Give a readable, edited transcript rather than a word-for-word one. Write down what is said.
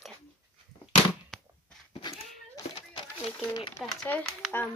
Making it better.